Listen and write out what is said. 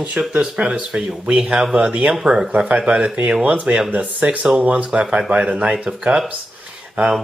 This spread is for you. We have the Emperor clarified by the Three of Wands. We have the Six of Wands clarified by the Knight of Cups.